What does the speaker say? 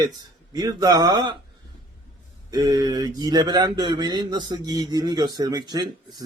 Evet, bir daha giyilebilen dövmenin nasıl giydiğini göstermek için.